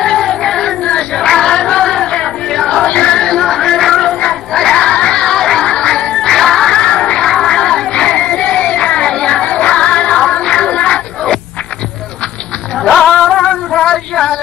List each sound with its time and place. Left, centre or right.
0.0 s child singing: centre
2.5 s music: centre
4.3 s a sound: centre
5.6 s music: left
6.7 s music: left
7.2 s child singing: centre
9.1 s music: centre
9.4 s music: left
12.8 s music: centre
13.7 s a sound: centre